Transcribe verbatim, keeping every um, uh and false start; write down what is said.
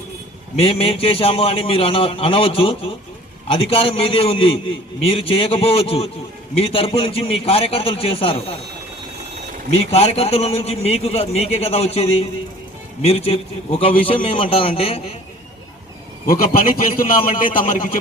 మేమేం చేశాము అని మీరు అన అనవచ్చు. అధికారం మీదే ఉంది, మీరు చేయకపోవచ్చు. మీ తరపు నుంచి మీ కార్యకర్తలు చేశారు. మీ కార్యకర్తల నుంచి మీకు మీకే కదా వచ్చేది. మీరు చె- ఒక విషయం ఏమంటారంటే, ఒక పని చేస్తున్నామంటే తమరికి.